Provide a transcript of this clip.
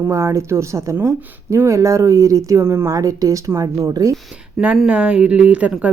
ಮಾಡಿ ತೋರ್ಸತನು. ನೀವು ಎಲ್ಲರೂ ಈ ರೀತಿ ಒಮ್ಮೆ ಮಾಡಿ ಟೇಸ್ಟ್ ಮಾಡಿ ನೋಡಿರಿ. ನನ್ನ ಇಲ್ಲಿ ತನಕ.